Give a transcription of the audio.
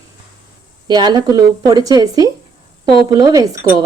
యాలకులు పొడి చేసి పోపులో వేసుకోవాలి.